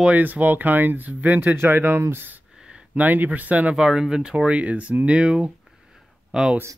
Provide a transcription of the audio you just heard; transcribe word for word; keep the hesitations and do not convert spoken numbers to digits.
Toys of all kinds, vintage items. ninety percent of our inventory is new. Oh,